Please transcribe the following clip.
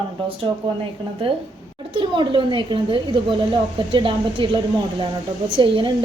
കേട്ടോ സ്റ്റോക്ക് വന്നേക്കണത്. അടുത്തൊരു മോഡൽ വന്നേക്കണത് ഇതുപോലെ ലോക്കറ്റ് ഇടാൻ പറ്റിയിട്ടുള്ള ഒരു മോഡലാണ് കേട്ടോ. അപ്പോൾ ചെയിനുണ്ട്.